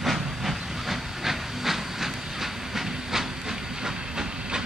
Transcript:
(no speech)